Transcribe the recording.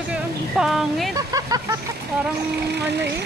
Ang pangit. Parang ano eh.